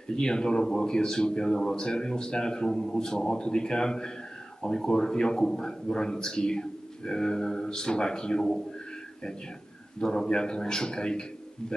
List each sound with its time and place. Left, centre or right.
0.1 s a man's voice: centre
9.9 s a man's voice: centre